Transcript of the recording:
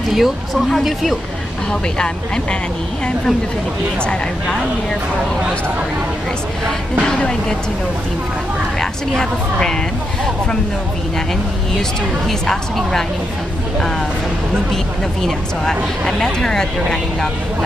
To you. So how do you feel? Wait, I'm Annie. I'm from the Philippines. I ran here for almost 4 years. Then how do I get to know Team Fatburger? I actually have a friend from Novena, and he's actually running from Novena. So I met her at the running lab.